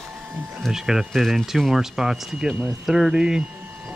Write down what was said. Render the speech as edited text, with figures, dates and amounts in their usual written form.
I just got to fit in two more spots to get my 30.